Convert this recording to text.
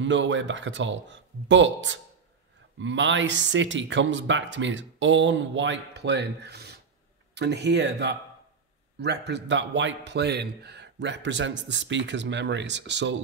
No way back at all. But my city comes back to me in its own white plane. And here that white plane represents the speaker's memories. So.